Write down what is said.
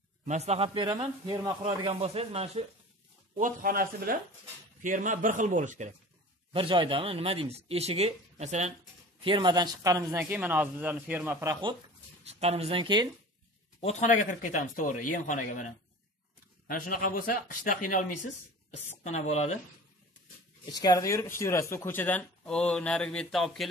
Maslahat beraman, ferma quradigan bo'lsangiz, mana shu o't xonasi bilan ferma bir xil bo'lishi kerak. Bir joyda, nima deymiz? Eshigi, masalan, fermadan chiqqanimizdan keyin, mana hozir bizlarning ferma проход chiqqanimizdan keyin o'txonaga kirib ketamiz, to'g'ri, yemxonaga mana. Mana shunaqa bo'lsa, qishda qiynalmaysiz, issiqqina bo'ladi. Ichkarida yurib ishlayverasiz. U ko'chadan o narigi betda olib kelib.